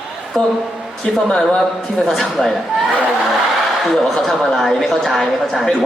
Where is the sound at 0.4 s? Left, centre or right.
Centre.